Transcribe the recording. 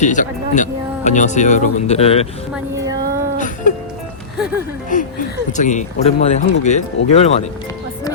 시작. 안녕하세요. 안녕하세요, 여러분들. 오랜만이에요. 갑자기 오랜만에 한국에 5개월 만에. 맞습니다.